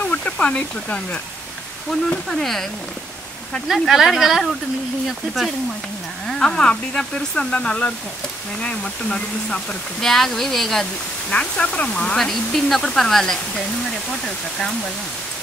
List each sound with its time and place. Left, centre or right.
0.1 s speech: left
2.0 s speech: centre
3.6 s speech: centre
6.2 s speech: centre
11.2 s speech: centre